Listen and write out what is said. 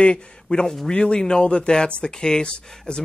We don't really know that that's the case. As a